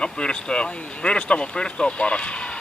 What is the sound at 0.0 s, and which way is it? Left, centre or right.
Speech, left.